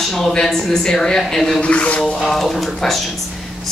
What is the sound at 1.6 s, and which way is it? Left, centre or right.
Speech, left.